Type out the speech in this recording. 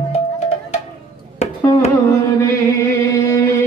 Hare.